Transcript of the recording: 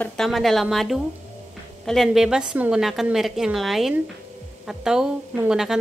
Pertama adalah madu. Kalian bebas menggunakan merek yang lain atau menggunakan